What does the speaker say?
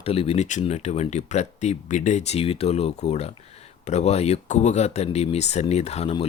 మాటలు వినుచున్నటువంటి ప్రతి బిడ్డ జీవితంలో కూడా ప్రభా ఎక్కువగా తండ్రి మీ సన్నిధానము.